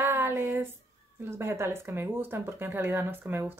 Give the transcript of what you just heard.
Los vegetales que me gustan, porque en realidad no es que me gustan.